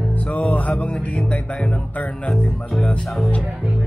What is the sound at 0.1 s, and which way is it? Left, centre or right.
Music, left.